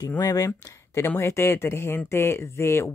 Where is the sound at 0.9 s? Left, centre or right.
Left.